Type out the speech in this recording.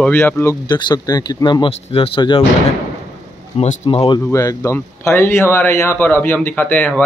तो अभी आप लोग देख सकते हैं कितना मस्त इधर सजा हुआ है, मस्त माहौल हुआ है एकदम। फाइनली हमारा यहाँ पर अभी हम दिखाते हैं।